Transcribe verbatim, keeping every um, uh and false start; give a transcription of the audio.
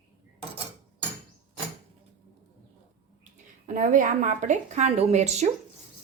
અને હવે આમાં આપણે ખાંડ ઉમેરશું.